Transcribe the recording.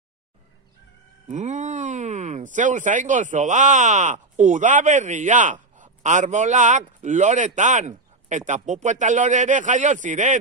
Ze usain gozo ba, udaberria, arbolak loretan, eta Pupu eta Lore ere jaio ziren.